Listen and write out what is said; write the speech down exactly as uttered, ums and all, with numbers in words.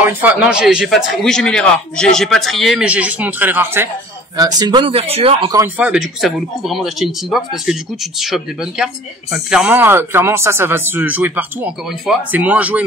Une fois, non, j'ai j'ai pas trié. Oui, j'ai mis les rares. J'ai j'ai pas trié, mais j'ai juste montré les raretés. Euh, c'est une bonne ouverture. Encore une fois, bah, du coup, ça vaut le coup vraiment d'acheter une tin box parce que du coup, tu te chopes des bonnes cartes. Enfin, clairement, euh, clairement, ça, ça va se jouer partout. Encore une fois, c'est moins joué.